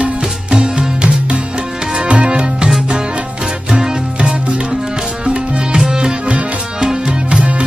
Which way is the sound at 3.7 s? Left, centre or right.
Right.